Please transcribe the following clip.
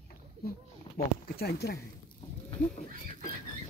បងកញ្ច្រែងច្រា។